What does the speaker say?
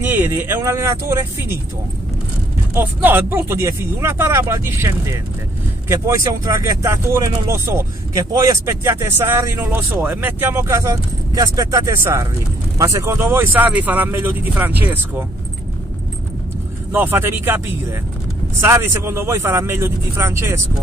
Ranieri è un allenatore finito. Oh, no, è brutto dire finito, una parabola discendente. Che poi sia un traghettatore non lo so, che poi aspettiate Sarri non lo so, e mettiamo caso che aspettate Sarri. Ma secondo voi Sarri farà meglio di Di Francesco? No, fatemi capire. Sarri secondo voi farà meglio di Di Francesco?